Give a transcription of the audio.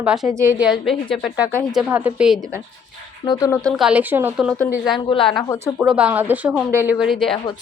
বাসায় যেয়ে দিয়ে আসবে, হিজাবের টাকা হিজাব হাতে পেয়ে দেবেন। নতুন নতুন কালেকশন, নতুন নতুন ডিজাইনগুলো আনা হচ্ছে, পুরো বাংলাদেশে হোম ডেলিভারি দেওয়া হচ্ছে।